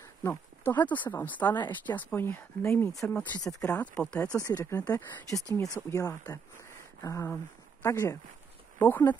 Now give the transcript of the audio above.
No, tohle to se vám stane ještě aspoň nejméně 37krát poté, co si řeknete, že s tím něco uděláte. Takže bouchne